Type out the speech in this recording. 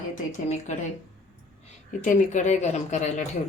आहे. तर इथे मी कढई गरम करायला ठेवली.